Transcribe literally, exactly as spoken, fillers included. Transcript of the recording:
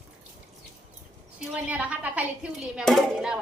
शिवण्याला हाताखाली ठेवली मी भांडी लावा.